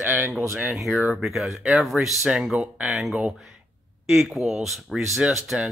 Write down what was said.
Angles in here because every single angle equals resistance.